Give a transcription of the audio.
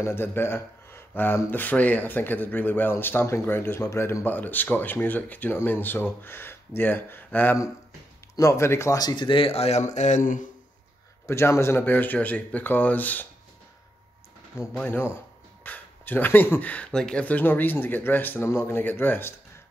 And I did better. The Fray, I think I did really well, and Stamping Ground is my bread and butter. It's Scottish music, do you know what I mean? So, yeah. Not very classy today. I am in pyjamas and a Bears jersey because, well, why not? Do you know what I mean? Like, if there's no reason to get dressed, then I'm not going to get dressed.